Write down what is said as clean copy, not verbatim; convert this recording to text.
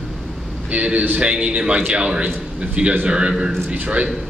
It is hanging in my gallery, if you guys are ever in Detroit.